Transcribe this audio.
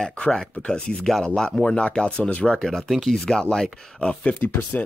Crack because he's got a lot more knockouts on his record. I think he's got like a 50%